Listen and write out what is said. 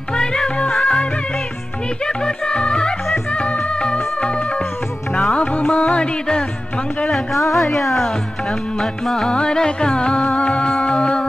ವರವು ಆದರೆ ನಿಜಕ್ಕೂ ಸಾರ್ಥಕ. ನಾವು ಮಾಡಿದ ಮಂಗಳ ಕಾರ್ಯ ನಮ್ಮ ಸ್ಮಾರಕ.